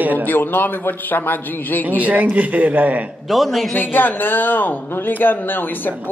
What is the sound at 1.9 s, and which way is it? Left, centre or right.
Speech, right.